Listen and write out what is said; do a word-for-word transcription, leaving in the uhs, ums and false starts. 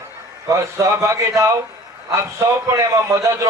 સહભાગી થાવ. આપ સૌ પણ એમાં મદદ.